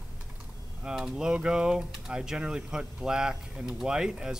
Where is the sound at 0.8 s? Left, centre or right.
Centre.